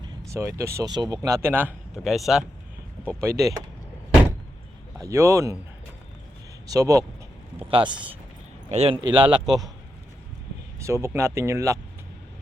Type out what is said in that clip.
So ito susubok natin ha. Ito guys ha. Po pwede. Ayun. Subok. Bukas. Ngayon ila-lock ko. Subok natin yung lock.